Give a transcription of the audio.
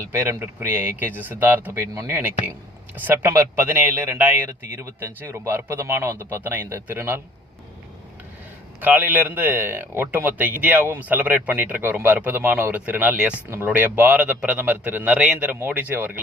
பேரன்பிற்குரிய AKG Siddhartha பெண்மணியும். இன்னைக்கு September 17, 2025 ரொம்ப அற்புதமான வந்து பார்த்தோன்னா இந்த திருநாள். காலையிலேருந்து ஒட்டுமொத்த இந்தியாவும் செலிப்ரேட் பண்ணிட்டு இருக்க ரொம்ப அற்புதமான ஒரு திருநாள். எஸ், நம்மளுடைய பாரத பிரதமர் திரு நரேந்திர மோடிஜி அவர்கள்.